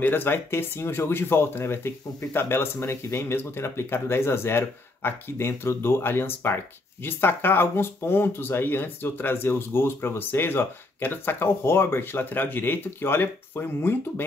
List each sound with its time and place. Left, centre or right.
0.0 s speech: left